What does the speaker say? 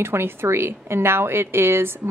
23, and now it is